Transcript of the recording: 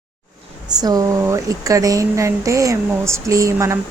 so ఇక్కడ ఏంటంటే mostly మనం